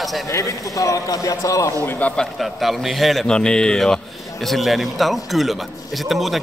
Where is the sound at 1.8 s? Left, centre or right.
Left.